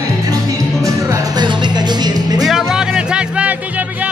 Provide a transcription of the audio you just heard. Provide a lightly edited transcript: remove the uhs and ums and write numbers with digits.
Era un tipo medio raro, pero me cayó bien. We are rocking the Tex-Mex, DJ Miguel.